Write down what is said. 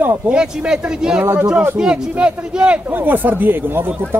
10 metri dietro, Gio, 10 metri dietro. Poi vuoi far Diego, no? Vuoi portare